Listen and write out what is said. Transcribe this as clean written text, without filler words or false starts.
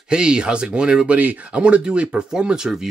Hey, how's it going, everybody? I want to do a performance review.